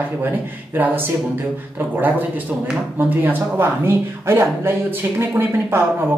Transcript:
राख्यो भने यो राजा सेभ हुन्थ्यो, तर घोडाको चाहिँ त्यस्तो हुँदैन। मन्त्री यहाँ छ। अब हामी अहिले हामीलाई यो छेक्ने कुनै पनि पावर नभएको।